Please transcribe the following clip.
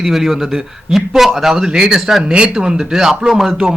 வெளிவந்தது. இப்போ அதாவது லேட்டஸ்டா நேத்து வந்துட்டு அப்போலோ மருத்துவமனை.